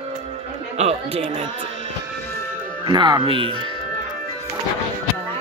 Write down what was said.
Oh, damn it. Navi.